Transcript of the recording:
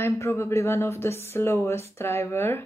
I'm probably one of the slowest driver.